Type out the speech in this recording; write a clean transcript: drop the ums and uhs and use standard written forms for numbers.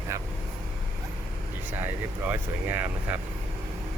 ครับ ดีไซน์เรียบร้อยสวยงามนะครับ